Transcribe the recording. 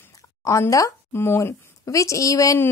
on the moon. Which even